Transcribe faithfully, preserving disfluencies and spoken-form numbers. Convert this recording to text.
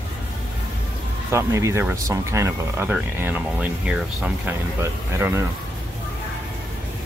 Thought maybe there was some kind of a other animal in here of some kind, but I don't know.